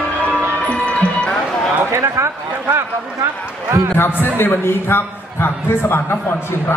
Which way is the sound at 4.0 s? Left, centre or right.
Left.